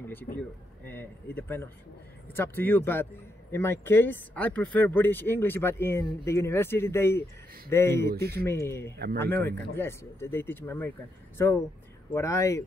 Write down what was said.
English. If you, it depends. It's up to you. But in my case, I prefer British English. But in the university, they English. Teach me American. American. Yes, they teach me American. So what I